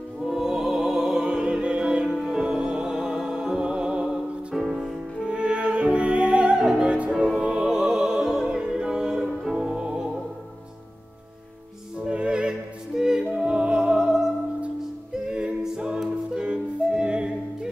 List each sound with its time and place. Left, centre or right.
0.3 s music: centre
4.6 s music: centre
5.2 s music: right
6.6 s opera: centre
6.9 s music: right
12.0 s opera: centre
13.4 s music: right
15.2 s music: centre